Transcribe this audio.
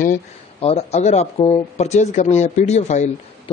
हैं। और अगर आपको परचेज़ करनी है PDF file तो।